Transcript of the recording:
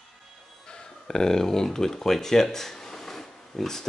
Won't do it quite yet. Instead,